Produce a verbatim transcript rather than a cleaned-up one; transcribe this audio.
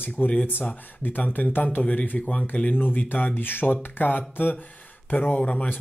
Sicurezza. Di tanto in tanto verifico anche le novità di Shotcut, però oramai.